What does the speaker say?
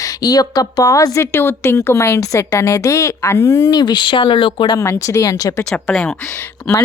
ఈ యొక్క positive think mind set అనేది అన్ని విషయాలలో కూడా మంచిది అని చెప్పి చెప్పలేము.